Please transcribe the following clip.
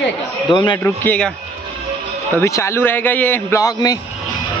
2 minute रुकिएगा, तो अभी चालू रहेगा ये ब्लॉग में।